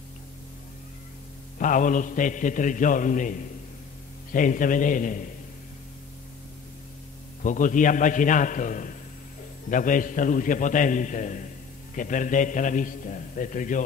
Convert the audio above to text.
Paolo stette 3 giorni senza vedere, fu così abbacinato da questa luce potente che perdette la vista per 3 giorni.